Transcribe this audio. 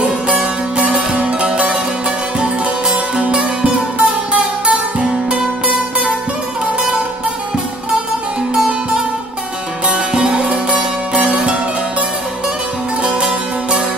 (no speech)